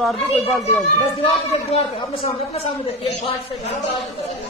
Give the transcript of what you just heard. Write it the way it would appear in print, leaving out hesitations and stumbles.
कोई बाल्टी वाल्टी। बस दीवार पे देख, दीवार पे, अपने सामने, अपने सामने देख।